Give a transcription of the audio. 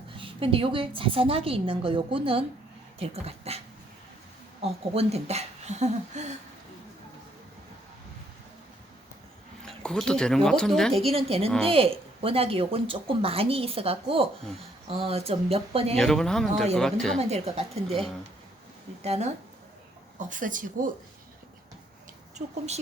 근데 요게 자산하게 있는 거 요거는 될 것 같다. 그건 된다. 그것도 되는 것 같은데? 요것도 되기는 되는데 워낙에 요건 조금 많이 있어갖고 좀 몇 번에 여러 번 하면 될 것 같아. 여러 번 하면 될 것 같은데 일단은 없어지고 조금씩.